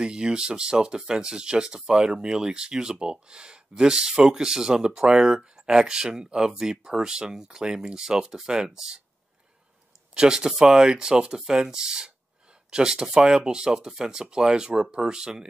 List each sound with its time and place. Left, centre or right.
0.0 s speech: centre
10.1 s speech: centre